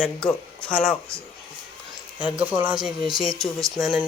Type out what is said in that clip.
Egg pulao చేసి చూపిస్తున్నానండి.